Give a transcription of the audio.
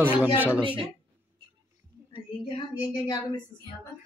Hazırlamış halası. Yenge, ha, yengen yardım etsin sana.